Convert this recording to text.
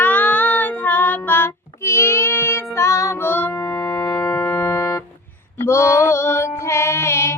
ধা পা কি সব। वो।